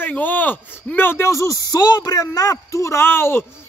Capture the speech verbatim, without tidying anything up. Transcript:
Senhor, meu Deus, o sobrenatural.